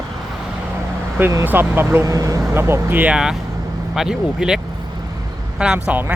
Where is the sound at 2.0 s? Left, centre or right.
Right.